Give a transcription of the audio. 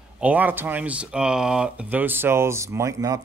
A lot of times, those cells might not